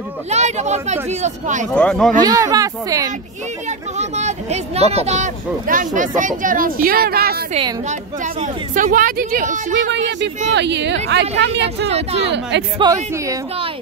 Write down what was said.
Lied about my Jesus Christ. All right, no, you're harassing. Idiot Muhammad is none other than messenger of You're harassing. The devil. So why did you? We were here before you. I come here to expose you.